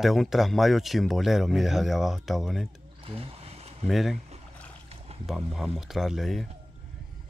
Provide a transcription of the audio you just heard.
Este es un trasmayo chimbolero, miren, esa de abajo está bonito. Sí. Miren, vamos a mostrarle ahí.